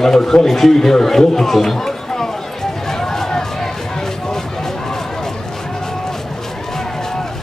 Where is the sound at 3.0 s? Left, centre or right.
Centre.